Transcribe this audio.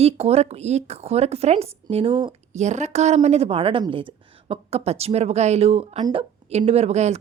ఈ కూరకు ఫ్రెండ్స్ నేను ఎర్రకారం అనేది వాడడం లేదు. ఒక్క పచ్చిమిరపకాయలు అండ్ ఎండుమిరపకాయలు.